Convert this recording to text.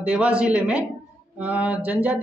देवास जिले में जनजाति।